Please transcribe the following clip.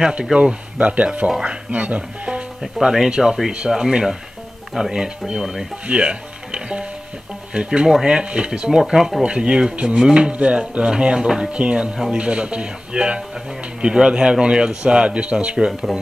Have to go about that far. Okay. So take about an inch off each side. I mean, not an inch, but you know what I mean. Yeah. Yeah. And if it's more comfortable to you to move that handle, you can. I'll leave that up to you. Yeah, I think I'm If you'd rather have it on the other side, just unscrew it and put it on.